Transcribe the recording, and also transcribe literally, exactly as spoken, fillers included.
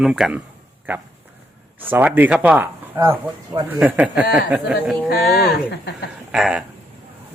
น้ำกันครับ สวัสดีครับพ่อ อ้าววันดี ค่ะ สวัสดีค่ะ อ่า